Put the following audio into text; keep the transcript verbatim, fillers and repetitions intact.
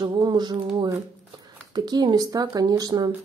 Живому живое. Такие места, конечно,